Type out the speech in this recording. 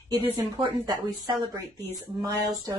It is important that we celebrate these milestone.